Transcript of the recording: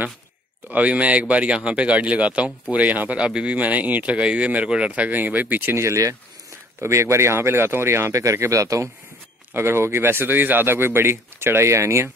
तो अभी मैं एक बार यहाँ पे गाड़ी लगाता हूँ पूरे यहाँ पर। अभी भी मैंने ईंट लगाई हुई है, मेरे को डर था कहीं भाई पीछे नहीं चले जाए। तो अभी एक बार यहाँ पे लगाता हूँ और यहाँ पे करके बताता हूँ अगर होगी। वैसे तो ये ज़्यादा कोई बड़ी चढ़ाई है नहीं है।